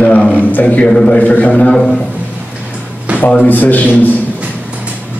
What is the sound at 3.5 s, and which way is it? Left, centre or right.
Speech, left.